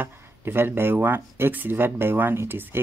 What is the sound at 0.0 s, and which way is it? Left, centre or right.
Speech, right.